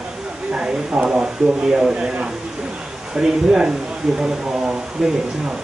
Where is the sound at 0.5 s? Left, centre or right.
Centre.